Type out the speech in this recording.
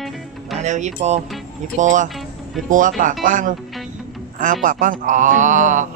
มาเร็วฮิปโปฮิปโปอะฮิปโปอะปากกว้างเลย อาปากกว้างอ๋อ